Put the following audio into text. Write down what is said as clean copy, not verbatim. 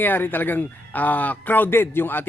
Nangyayari talagang crowded yung ating